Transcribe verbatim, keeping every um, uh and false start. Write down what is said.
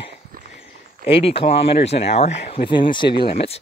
eighty kilometers an hour within the city limits.